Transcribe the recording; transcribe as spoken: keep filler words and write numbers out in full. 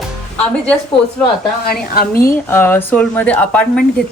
आम्ही जस्ट पोहोचलो आता आणि आम्ही अ, सोलमध्ये अपार्टमेंट घेतलं.